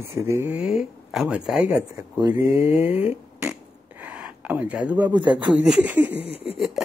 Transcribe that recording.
রে আমার জায়গাটা কই রে, আমার জাদু বাবুটা কই রে?